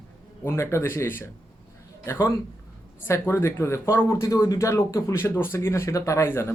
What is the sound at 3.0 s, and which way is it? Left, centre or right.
Speech, left.